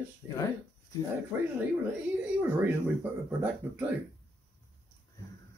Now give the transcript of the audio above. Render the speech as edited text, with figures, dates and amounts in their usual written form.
You know? No, Tweezers, he was reasonably productive too.